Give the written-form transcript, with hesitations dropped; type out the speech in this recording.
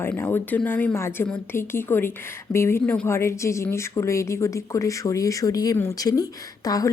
না। ওর জন্য আমি মাঝে মধ্যেই কী করি, বিভিন্ন ঘরের যে জিনিসগুলো এদিক ওদিক করে সরিয়ে সরিয়ে মুছে নিই, তাহলে।